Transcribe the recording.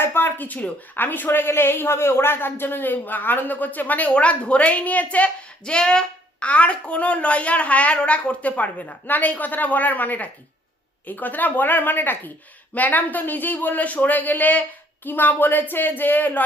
পাওয়ার কি ছিল? আমি সরে গেলে এই হবে, ওরা তার জন্য আনন্দ করছে, মানে ওরা ধরেই নিয়েছে যে আর কোনো লয়ার হায়ার ওরা করতে পারবে না। নাহলে এই কথাটা বলার মানেটা কি? এই কথাটা বলার মানেটা কি? ম্যাডাম তো নিজেই বললো সরে গেলে, কিমা বলেছে যে।